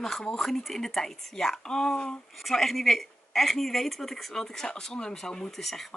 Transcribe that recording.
Maar gewoon genieten in de tijd. Ja. Oh. Ik zou echt niet weten wat ik zonder hem zou moeten, zeg maar.